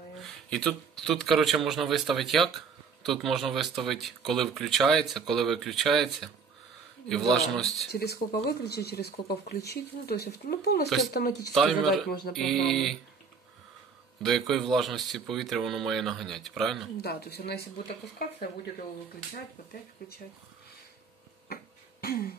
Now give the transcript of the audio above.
І тут, короче, можна виставити як? Тут можна виставити, коли включається, коли виключається. І влажність. Через сколько выключить, через сколько включить. Ну, то есть, ну, полностью То есть таймер автоматически задать можно і программу. До якої влажності повітря воно має наганяти, правильно? Да, то есть она если будет опускаться, будет его выключать, опять включать.